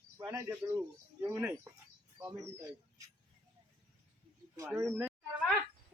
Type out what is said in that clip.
બનાવી દે પેલું એવું નહીં, કોમેડી ટાઈપ. એવું એમ નહીં. કરવા.